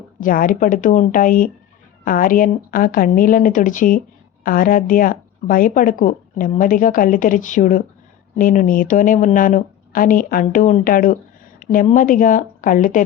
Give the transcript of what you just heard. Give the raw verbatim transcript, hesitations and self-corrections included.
జారిపడుతూ ఉంటాయి. ఆర్యన్ ఆ కన్నీళ్లను తుడిచి, ఆరాధ్య భయపడకు, నెమ్మదిగా కళ్ళు తెరిచి చూడు, నేను నీతోనే ఉన్నాను అని అంటూ ఉంటాడు. నెమ్మదిగా కళ్ళు తె.